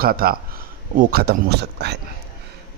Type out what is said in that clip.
था वो ख़त्म हो सकता है।